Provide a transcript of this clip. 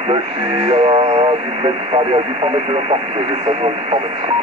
Là, je suis à 1000 mètres, allez, à 800 mètres de la sortie, là, j'ai le panneau à 800 mètres.